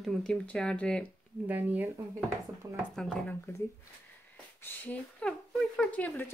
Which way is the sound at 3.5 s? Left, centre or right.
Left.